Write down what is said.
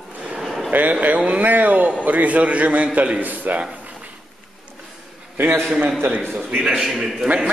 È un neo-risorgimentalista, rinascimentalista. Rinascimentalista.